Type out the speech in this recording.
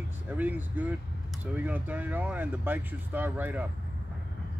Everything's good. So we're gonna turn it on and the bike should start right up.